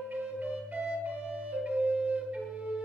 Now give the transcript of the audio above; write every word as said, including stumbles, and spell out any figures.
(no speech)